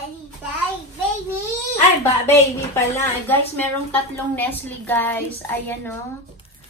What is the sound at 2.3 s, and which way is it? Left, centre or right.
Speech, centre.